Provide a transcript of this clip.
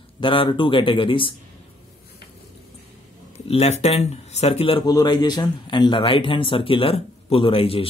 There are two categories, left hand circular polarization and right hand circular polarization.